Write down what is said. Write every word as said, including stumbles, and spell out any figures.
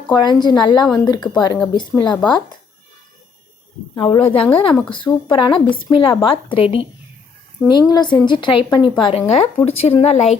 குழஞ்சி நல்லா வந்திருக்கு பாருங்கள் பிஸ்மில்லாபாத். அவ்வளோதாங்க, நமக்கு சூப்பரான பிஸ்மில்லாபாத் ரெடி. நீங்களும் செஞ்சு ட்ரை பண்ணி பாருங்கள். பிடிச்சிருந்தா லைக்.